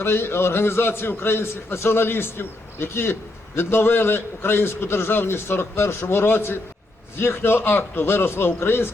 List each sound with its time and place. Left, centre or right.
0.0 s a man's voice: left